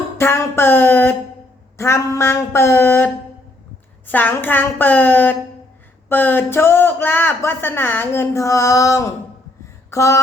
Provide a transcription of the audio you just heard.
ทางเปิด ธรรมังเปิด สังฆังเปิด เปิดโชคลาภวาสนาเงินทอง ขอ